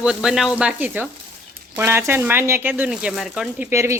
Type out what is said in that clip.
બનાવો બાકી છે, પણ આ છે ને માન્ય કીધું ને કે મારે કંઠી પહેરવી.